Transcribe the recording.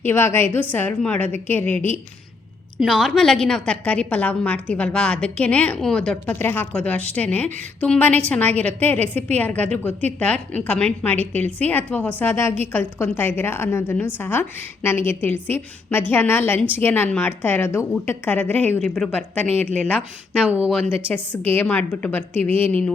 ಇವಾಗ ಇದು ಸರ್ವ್ ಮಾಡೋದಕ್ಕೆ ರೆಡಿ. ನಾರ್ಮಲಾಗಿ ನಾವು ತರಕಾರಿ ಪಲಾವ್ ಮಾಡ್ತೀವಲ್ವ, ಅದಕ್ಕೇ ದೊಡ್ಡಪತ್ರೆ ಹಾಕೋದು ಅಷ್ಟೇ. ತುಂಬಾ ಚೆನ್ನಾಗಿರುತ್ತೆ. ರೆಸಿಪಿ ಯಾರಿಗಾದ್ರೂ ಗೊತ್ತಿತ್ತಾ ಕಮೆಂಟ್ ಮಾಡಿ ತಿಳಿಸಿ, ಅಥವಾ ಹೊಸದಾಗಿ ಕಲ್ತ್ಕೊತಾ ಇದ್ದೀರಾ ಅನ್ನೋದನ್ನು ಸಹ ನನಗೆ ತಿಳಿಸಿ. ಮಧ್ಯಾಹ್ನ ಲಂಚ್ಗೆ ನಾನು ಮಾಡ್ತಾ ಇರೋದು. ಊಟಕ್ಕೆ ಕರೆದ್ರೆ ಇವರಿಬ್ಬರು ಬರ್ತಾನೆ ಇರಲಿಲ್ಲ. ನಾವು ಒಂದು ಚೆಸ್ ಗೇಮ್ ಆಡಿಬಿಟ್ಟು ಬರ್ತೀವಿ, ನೀನು.